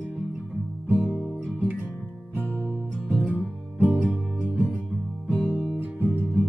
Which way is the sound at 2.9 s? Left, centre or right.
Centre.